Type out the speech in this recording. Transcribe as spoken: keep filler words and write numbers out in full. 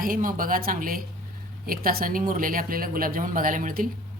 आहे. मग बघा, चांगले एक तासांनी मुरलेले आपल्याला गुलाबजामुन बघायला मिळतील.